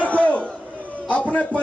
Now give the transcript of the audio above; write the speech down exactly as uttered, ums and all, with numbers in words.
को अपने।